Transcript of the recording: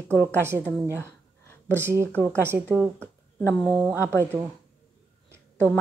Kulkas ya temen ya. Bersih kulkas itu nemu apa itu?